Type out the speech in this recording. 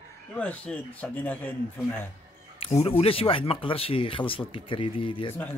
واش الشعب ديالنا كنفهم معاه. ولا شي واحد ما قدرش يخلص لك الكريدي ديال. اسمح.